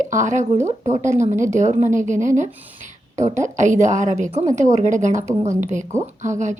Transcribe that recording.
ಹಾರಗಳು total ನಮ್ಮನೆ ದೇವ್ರ ಮನೆಗೇನೆ total 5 ಹಾರ ಬೇಕು, ಮತ್ತು ಹೊರಗಡೆ ಗಣಪಂಗೆ ಒಂದು ಬೇಕು. ಹಾಗಾಗಿ.